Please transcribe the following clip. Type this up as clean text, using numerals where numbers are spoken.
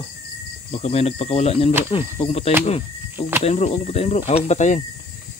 Baka may nagpakawala niyan, bro. Huwag mo patayin, bro. Huwag mo patayin, bro. Huwag mo patayin, bro. Huwag patayin.